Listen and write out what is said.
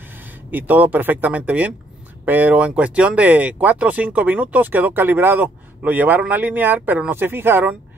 Y todo perfectamente bien. Pero en cuestión de 4 o 5 minutos quedó calibrado. Lo llevaron a alinear, pero no se fijaron.